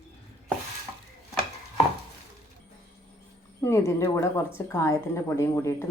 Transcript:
ഇനി ഇതിന്റെ കൂടെ കുറച്ച് കായത്തിന്റെ പൊടിയും കൂടിയിട്ട്.